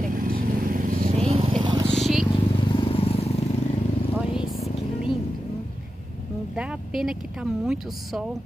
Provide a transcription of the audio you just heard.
Aqui, gente, é muito chique. Olha esse que lindo. Não dá pena que tá muito sol.